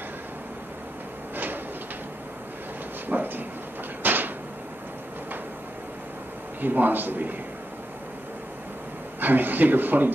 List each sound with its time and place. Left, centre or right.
1.3 s sliding door: right
3.1 s a sound: right
6.6 s speech: right
9.2 s speech: right